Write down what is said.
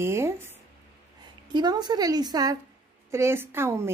Y vamos a realizar 3 aumentos.